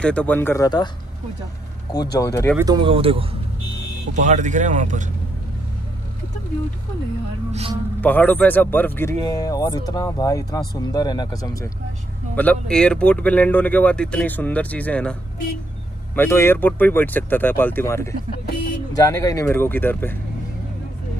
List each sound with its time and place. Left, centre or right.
0.0 s speech: centre
2.1 s speech: centre
2.5 s speech: centre
8.0 s speech: centre
12.4 s speech: centre
16.2 s speech: centre